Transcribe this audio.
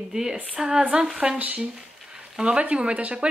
Des sarrasins crunchy. Donc en fait ils vous mettent à chaque fois